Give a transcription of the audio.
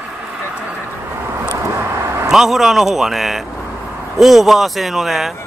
マフラーの方はね、オーバー製のね、